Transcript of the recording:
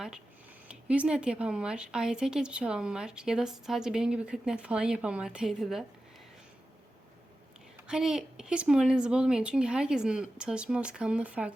Var. 100 net yapan var. AYT geçmiş olan var. Ya da sadece benim gibi 40 net falan yapan var TYT'de. Hani hiç moralinizi bozmayın çünkü herkesin çalışma alışkanlığı farklı.